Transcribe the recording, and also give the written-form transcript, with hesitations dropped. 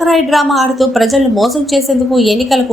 Drama ఆడుతూ ప్రజలను మోసం చేసేందుకు ఎన్నికలకు.